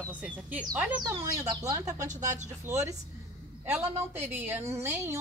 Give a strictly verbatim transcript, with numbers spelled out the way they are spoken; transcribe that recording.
Vocês aqui, olha o tamanho da planta, a quantidade de flores. Ela não teria nenhum